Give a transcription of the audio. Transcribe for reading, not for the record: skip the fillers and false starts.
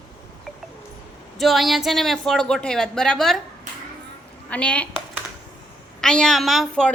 જો અહીંયા છે ને મેં ફળ ગોઠવ્યા, બરાબર? અને અહીંયા આમાં ફળ.